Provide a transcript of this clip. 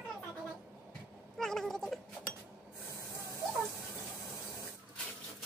Wala ibang ingredient. Dito.